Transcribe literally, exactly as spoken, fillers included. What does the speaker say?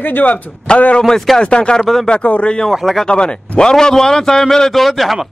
Ka jawaabto. Adeero, ma iska haystaan? Qaar badan baa ka horreeyeen wax laga qabane. Waar waad waalan tahay, meelay dowladdii Xamar.